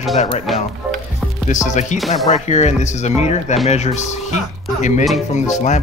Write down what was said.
That right now. This is a heat lamp right here, and this is a meter that measures heat emitting from this lamp.